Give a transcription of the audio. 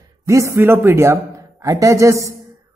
This filopodia attaches